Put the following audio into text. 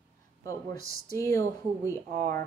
But we're still who we are.